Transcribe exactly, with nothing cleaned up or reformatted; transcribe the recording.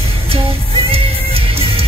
Don't.